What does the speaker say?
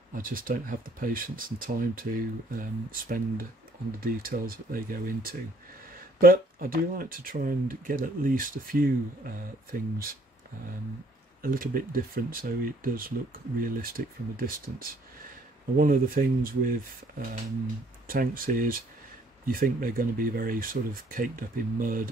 I just don't have the patience and time to spend on the details that they go into. But I do like to try and get at least a few things a little bit different so it does look realistic from a distance. And one of the things with tanks is you think they're going to be very sort of caked up in mud.